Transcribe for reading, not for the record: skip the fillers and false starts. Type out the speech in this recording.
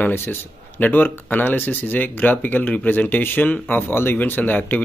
Analysis. Network analysis is a graphical representation of all the events and the activities.